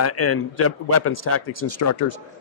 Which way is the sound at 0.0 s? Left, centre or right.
Left.